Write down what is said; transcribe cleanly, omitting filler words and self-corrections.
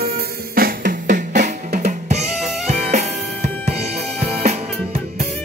(no speech)